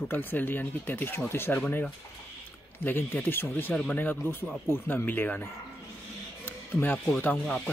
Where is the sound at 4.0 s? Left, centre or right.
Left.